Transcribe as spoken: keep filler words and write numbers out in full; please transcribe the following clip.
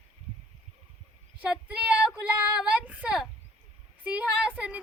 क्षत्रिय कुलावंश सिंहासनी.